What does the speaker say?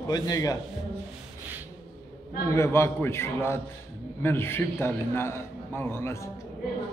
Kod njega, ovako ću radit, mene su Šiptari malo nasjetili.